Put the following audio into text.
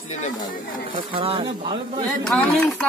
ये धामिन।